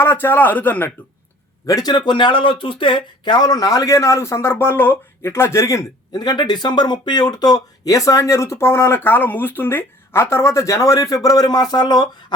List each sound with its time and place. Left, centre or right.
0.0 s a man's voice: left
1.6 s a man's voice: left
1.9 s speech: left
6.1 s speech: left